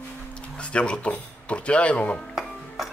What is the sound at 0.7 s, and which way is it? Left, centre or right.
Speech, left.